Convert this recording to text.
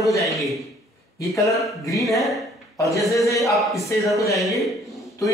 को जाएंगे, ये कलर ग्रीन है और जैसे जैसे आप इससे इधर को जाएंगे तो।